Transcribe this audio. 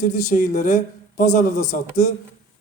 Getirdi şehirlere, pazarlarda sattı.